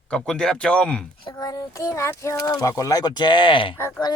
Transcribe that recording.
ขอบคุณที่รับชม ขอบคุณที่รับชม ฝากกดไลค์กดแชร์ ฝากกด